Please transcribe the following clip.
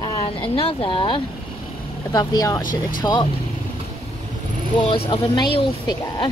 And another above the arch at the top was of a male figure.